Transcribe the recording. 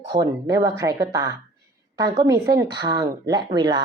คนไม่ว่าใครก็ตาม ต่างก็มีเส้นทางและเวลา